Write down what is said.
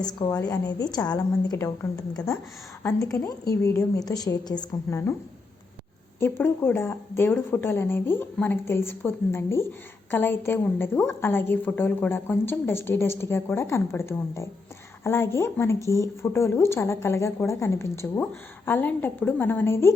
చేసుకోవాలి అనేది చాలామందికి డౌట్ ఉంటుంది కదా, అందుకనే ఈ వీడియో మీతో షేర్ చేసుకుంటున్నాను. ఎప్పుడూ కూడా దేవుడి ఫోటోలు అనేవి మనకు తెలిసిపోతుందండి, కళ అయితే ఉండదు. అలాగే ఫోటోలు కూడా కొంచెం డస్టీ డస్టీగా కూడా కనపడుతూ ఉంటాయి. అలాగే మనకి ఫోటోలు చాలా కలగా కూడా కనిపించవు. అలాంటప్పుడు మనం అనేది